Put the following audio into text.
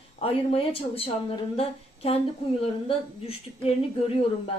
Ayırmaya çalışanların da kendi kuyularında düştüklerini görüyorum ben.